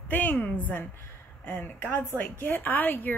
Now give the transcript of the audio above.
things, and God's like, get out of your